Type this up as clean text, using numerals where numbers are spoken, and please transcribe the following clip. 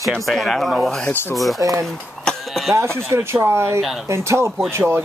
Campaign. I don't know why it's the And Basher's gonna try and teleport y'all.